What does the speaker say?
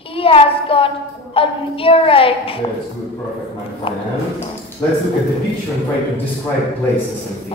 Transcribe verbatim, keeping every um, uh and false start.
He has got an earache. That's good, perfect, my friend. Let's look at the picture and try to describe places and things.